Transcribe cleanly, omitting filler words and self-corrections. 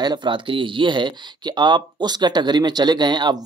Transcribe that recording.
अफराद के लिए ये है कि आप उस कैटेगरी में चले गए हैं, आप।